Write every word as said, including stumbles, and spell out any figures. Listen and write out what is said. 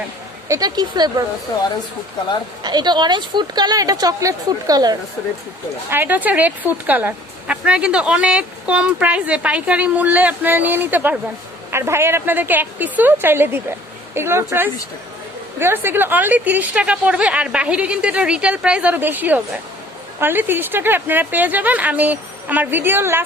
এটা কি flavour? Orange food colour. এটা orange food colour, এটা chocolate food colour. হচ্ছে red food colour. আর এটা হচ্ছে red food colour. আপনারা কিন্তু অনেক কম প্রাইসে, পাইকারি মূল্যে আপনারা নিয়ে নিতে পারবেন। আর ভাইয়ার আপনাদেরকে এক পিসও চাইলে দিবে। এগুলোর প্রাইস ভিউয়ার্স, এগুলো অনলি তিরিশ টাকা পড়বে। আর বাহিরে কিন্তু এটা রিটেল প্রাইস আরো বেশি হবে। অনলি তিরিশ টাকায় আপনারা পেয়ে যাবেন। আমি আমার ভিডিওর লাস্ট।